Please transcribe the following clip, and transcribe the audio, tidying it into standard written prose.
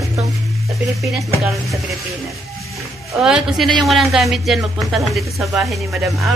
Ito. Sa Pilipinas, magkano sa Pilipinas? Oy, kung sino yung walang gamit dyan, magpunta lang dito sa bahay ni Madam.